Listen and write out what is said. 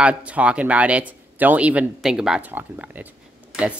Talking about it. Don't even think about talking about it. That's